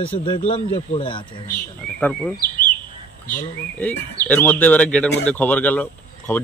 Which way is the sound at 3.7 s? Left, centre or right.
Centre.